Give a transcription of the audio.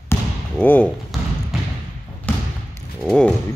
Oh. Oh, you